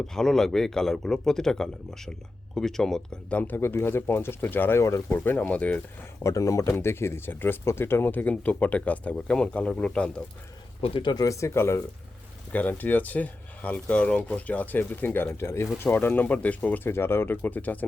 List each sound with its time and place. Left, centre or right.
0.1 s a man's voice: centre
3.2 s speech: left
5.1 s speech: left
6.2 s speech: left; by 10.1 s centre
10.8 s speech: left
11.2 s speech: left
12.5 s speech: left